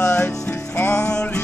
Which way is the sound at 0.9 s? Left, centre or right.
Centre.